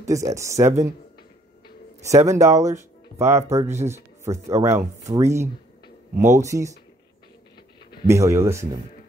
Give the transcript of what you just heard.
This at $7, 5 purchases for around 3 multis. MiHoYo, listen to me.